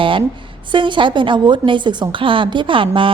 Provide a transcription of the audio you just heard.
น ซึ่งใช้เป็นอาวุธในศึกสงครามที่ผ่านมา